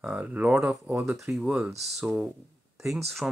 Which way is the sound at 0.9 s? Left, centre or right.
Right.